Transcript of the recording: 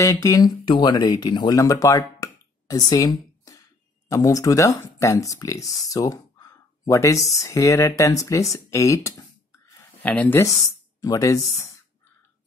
18, 218. Whole number part is same. Now move to the tens place. So what is here at tens place? 8. And in this, what is